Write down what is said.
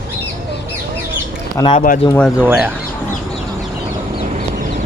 અને આ બાજુમાં જોયા.